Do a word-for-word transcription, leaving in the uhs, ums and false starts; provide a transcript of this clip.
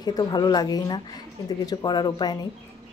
তো ভালো লাগেই না, কিন্তু কিছু করার উপায় নেই।